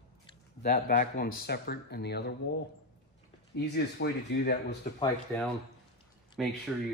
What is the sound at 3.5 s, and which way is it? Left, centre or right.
Speech, left.